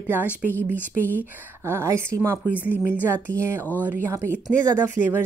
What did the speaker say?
प्लाज पे ही, बीच पे ही आइसक्रीम आपको इजीली मिल जाती है। और यहाँ पे इतने ज़्यादा फ्लेवर।